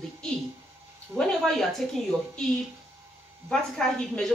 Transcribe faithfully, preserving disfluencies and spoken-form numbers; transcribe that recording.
The E. Whenever you are taking your hip, vertical hip measurement.